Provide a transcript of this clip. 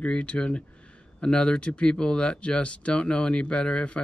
Degree to another to people that just don't know any better. If I